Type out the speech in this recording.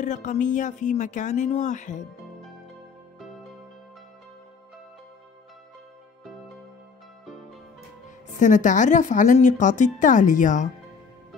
الرقمية في مكان واحد. سنتعرف على النقاط التالية.